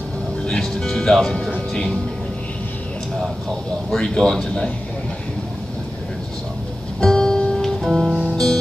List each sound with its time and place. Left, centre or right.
0.5 s music: centre
1.7 s speech: centre
3.4 s a man's voice: centre
7.0 s music: centre
8.1 s music: centre